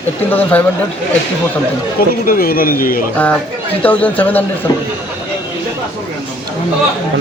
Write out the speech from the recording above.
18,584 something. কত ভোটের ব্যবধানে জয়ী হলো? 3700 something.